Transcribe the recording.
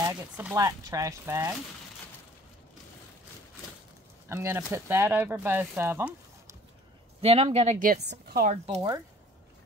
It's a black trash bag. I'm going to put that over both of them. Then I'm going to get some cardboard.